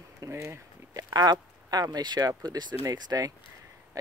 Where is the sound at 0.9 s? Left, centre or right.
Right.